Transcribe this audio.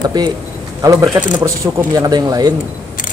Tapi kalau berkaitan dengan proses hukum yang ada yang lain,